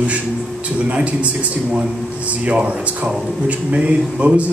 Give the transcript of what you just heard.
To the 1961 ZR, it's called, which made Moses.